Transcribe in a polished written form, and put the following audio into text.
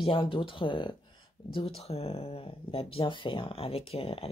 Bien d'autres bienfaits, hein, avec.